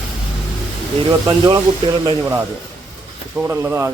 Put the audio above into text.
25ഓളം കുട്ടികളുണ്ടായിരുന്നു ഇവിടെ ആദ്യം. ഇപ്പോൾ ഇവിടെ ഉള്ളത്.